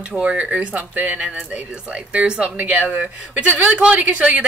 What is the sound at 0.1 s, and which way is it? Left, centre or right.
A woman's voice, right.